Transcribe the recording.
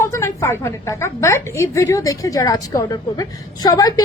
500 টাকা। বাট এই ভিডিও দেখে যারা আজকে অর্ডার করবেন, সবাই।